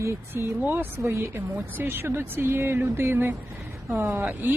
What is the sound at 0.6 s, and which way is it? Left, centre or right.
A woman's voice, right.